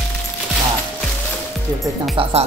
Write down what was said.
បាទជាពេកចង់សាក។